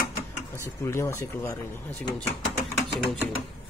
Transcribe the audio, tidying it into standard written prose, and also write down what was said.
Masih bulnya masih keluar ini, masih kunci. Masih kunci ini.